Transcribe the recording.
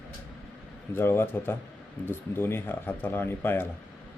जळवात होता दोन्ही हाताला आणि पायाला.